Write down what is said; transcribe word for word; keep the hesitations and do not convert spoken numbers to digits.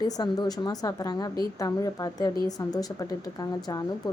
சந்தோஷமாக சாப்பிட்றாங்க. அப்படியே தமிழை பார்த்து அப்படியே சந்தோஷப்பட்டுட்டு இருக்காங்க ஜானு.